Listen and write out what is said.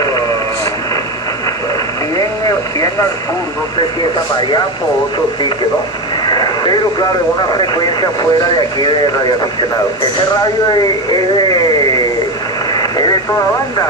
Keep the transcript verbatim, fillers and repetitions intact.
Bien, bien al sur, no sé si es a Mariapo o otro sitio, ¿no? Pero claro, en una frecuencia fuera de aquí de Radio Aficionado. Ese radio es, es de, es de toda banda.